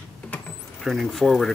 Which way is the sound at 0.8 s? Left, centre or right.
Centre.